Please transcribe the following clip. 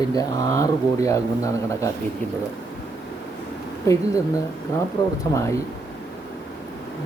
6 കോടിയാകുമെന്നാണ് കണക്കാക്കിയിരിക്കുന്നത്. അപ്പോൾ ഇതിൽ നിന്ന് ക്രമപ്രവൃദ്ധമായി.